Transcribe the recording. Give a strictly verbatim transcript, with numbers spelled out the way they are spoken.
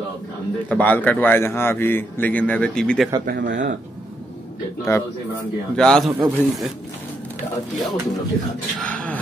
तो बाल कटवाए जहाँ अभी, लेकिन मैं टीवी देखते हैं मैं। हाँ तब जात हूँ भाई। क्या किया वो तुम लोग के साथ?